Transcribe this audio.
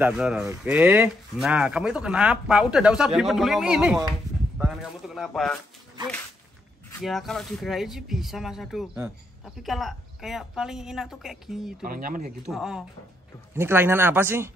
Bentar, oke. Nah, kamu itu kenapa? Udah enggak usah dipedulin ini. Tangan kamu tuh kenapa? Ya kalau digerakin sih bisa Mas Aduh. Tapi kalau kayak paling enak tuh kayak gini gitu. Paling nyaman kayak gitu. Oh. Ini kelainan apa sih?